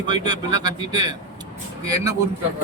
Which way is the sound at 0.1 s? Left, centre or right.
Centre.